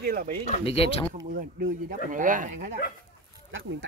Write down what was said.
Kia là biển. Bị ghép xong. Không ưa đưa gì đất miền Tây ăn hết á. Đất miền Tây.